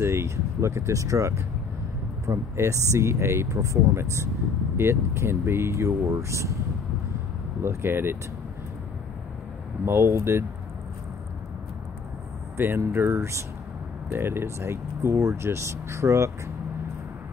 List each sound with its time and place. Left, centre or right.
0.0 s speech: right
2.5 s speech: right
7.6 s speech: right
9.8 s speech: right
12.5 s speech: right